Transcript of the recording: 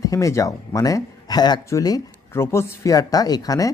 থেমে যাও, মানে অ্যাকচুয়ালি ট্রোপোস্ফিয়ারটা এখানে।